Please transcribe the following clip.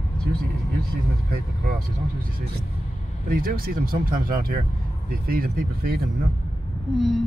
It's usually, you usually see them as a paper cross. You don't usually see them. But you do see them sometimes around here. They feed them, people feed them, you know.